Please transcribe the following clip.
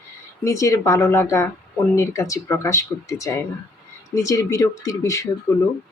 নিজের ভালো লাগা অন্যের কাছে প্রকাশ করতে চায় না, নিজের বিরক্তির বিষয়গুলো।